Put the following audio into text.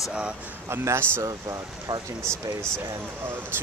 A mess of parking space and